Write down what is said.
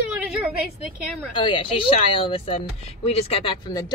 Want to draw face the camera. Oh yeah, she's shy all of a sudden. We just got back from the